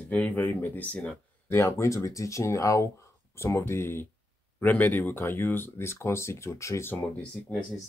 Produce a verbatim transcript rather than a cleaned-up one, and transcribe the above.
Very, very medicinal. They are going to be teaching how some of the remedy we can use this corn silk to treat some of the sicknesses.